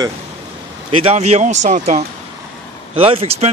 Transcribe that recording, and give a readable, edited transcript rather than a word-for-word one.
Est d'environ 100 ans. Life.